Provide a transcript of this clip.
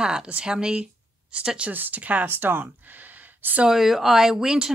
Part is how many stitches to cast on. So I went